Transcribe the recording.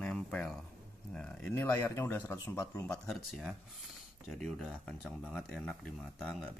Nempel. Nah, ini layarnya udah 144 Hz ya. Jadi udah kencang banget, enak di mata, nggak.